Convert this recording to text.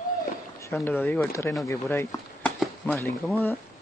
Llevándolo a Diego al terreno que por ahí más le incomoda.